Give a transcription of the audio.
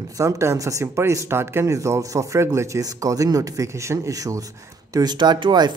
Sometimes a simple restart can resolve software glitches causing notification issues. To restart your iPhone,